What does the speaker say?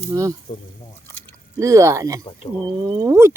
ตัวน้อย เรือนั่น ปลาจอ โอ้ย